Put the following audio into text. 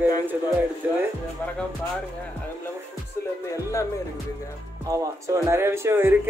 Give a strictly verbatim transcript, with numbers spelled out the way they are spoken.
அப்படின்னு சொல்லி தான் எடுத்தது. மறக்காம பாருங்க. அதுவும் இல்லாமல் ஃபுட்ஸ்ல இருந்து எல்லாமே இருக்குதுங்க. ஆமாம், ஸோ நிறைய விஷயம் இருக்குது.